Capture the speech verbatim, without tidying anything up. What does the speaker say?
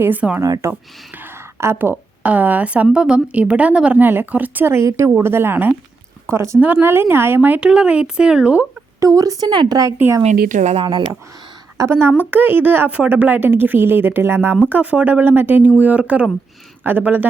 ഫേസുമാണ് കേട്ടോ. അപ്പോൾ സംഭവം ഇവിടെ എന്ന് പറഞ്ഞാൽ കുറച്ച് റേറ്റ് കൂടുതലാണ്. കുറച്ചെന്ന് പറഞ്ഞാൽ ന്യായമായിട്ടുള്ള റേറ്റ്സേ ഉള്ളൂ. ടൂറിസ്റ്റിനെ അട്രാക്റ്റ് ചെയ്യാൻ വേണ്ടിയിട്ടുള്ളതാണല്ലോ. അപ്പോൾ നമുക്ക് ഇത് അഫോർഡബിളായിട്ട് എനിക്ക് ഫീൽ ചെയ്തിട്ടില്ല. നമുക്ക് അഫോർഡബിൾ മറ്റേ ന്യൂയോർക്കറും അതുപോലെ തന്നെ.